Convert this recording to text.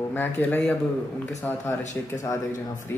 मैं अकेला ही अब उनके साथ, हारिस शेख के साथ एक जगह फ्री।